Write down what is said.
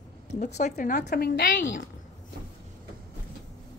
Looks like they're not coming down.